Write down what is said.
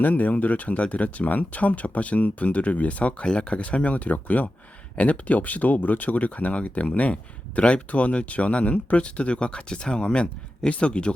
많은 내용들을 전달드렸지만 처음 접하신 분들을 위해서 간략하게 설명을 드렸고요. NFT 없이도 무료 채굴이 가능하기 때문에 Drive to Earn을 지원하는 프로젝트들과 같이 사용하면 일석이조가.